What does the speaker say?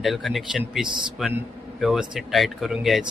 Handle connection piece पण व्यवस्थित tight करून घ्यायचं.